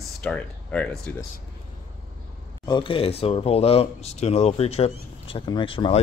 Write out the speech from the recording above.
Started. All right, let's do this. Okay, so we're pulled out, just doing a little pre-trip, checking to make sure my lights.